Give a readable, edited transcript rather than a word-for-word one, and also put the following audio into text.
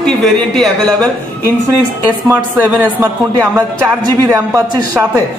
ভেরিয়েন্টটি available. Infinix smart 7 স্মার্টফোনটি আমরা 4 GB RAM পাচ্ছি, সাথে।